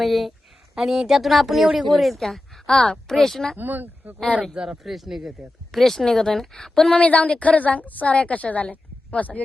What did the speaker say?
म्हणजे आणि त्यातून आपण एवढी गोरे आहेत का? हा, फ्रेश ना. मग अरे. जरा फ्रेश निघत. फ्रेश निघत आहे ना. पण मग मी जाऊन दे, खरं सांग, साऱ्या कशा झाल्या बसा.